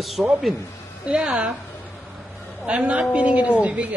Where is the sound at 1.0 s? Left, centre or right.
Centre.